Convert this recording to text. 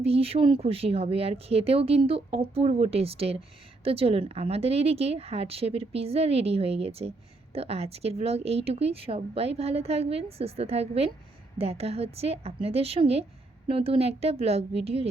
ভীষণ খুশি হবে, আর খেতেও কিন্তু অপূর্ব টেস্টের। তো চলুন, আমাদের এইদিকে হার্ট শেপের পিৎজা রেডি হয়ে গেছে। তো আজকের ব্লগ এইটুকুই। সবাই ভালো থাকবেন, সুস্থ থাকবেন। দেখা হচ্ছে আপনাদের সঙ্গে নতুন একটা ব্লগ ভিডিও।